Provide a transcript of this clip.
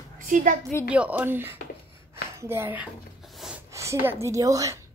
See that video on there. See that video.